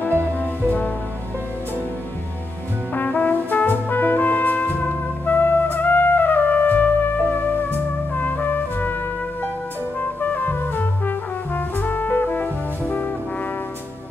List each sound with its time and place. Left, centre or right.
0.4 s music: left
2.9 s brass instrument: left
5.2 s music: left
9.9 s brass instrument: left